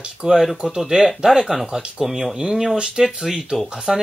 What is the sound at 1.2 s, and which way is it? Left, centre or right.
Speech, centre.